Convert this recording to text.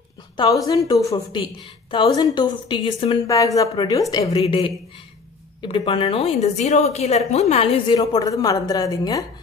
1250. 1250 cement bags are produced every day. இப்படி பண்ணணும். இந்த ஜீரோ கீழே இருக்கும்போது மேலேயும் ஜீரோ போடுறது மறந்துடாதீங்க.